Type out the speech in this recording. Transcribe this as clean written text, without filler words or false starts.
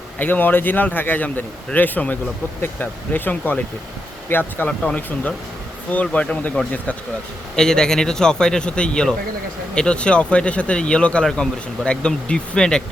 একদম অরিজিনাল ঢাকায় জামদানি, রেশম, এগুলো প্রত্যেকটা রেশম কোয়ালিটির। পেঁয়াজ কালারটা অনেক সুন্দর, ফুল বডিটার মধ্যে গর্জিয়াস কাজ করা আছে। এই যে দেখেন, এটা হচ্ছে অফ হোয়াইটের সাথে ইয়েলো, এটা হচ্ছে অফ হোয়াইটের সাথে yellow colour combination করা, একদম ডিফারেন্ট একটা।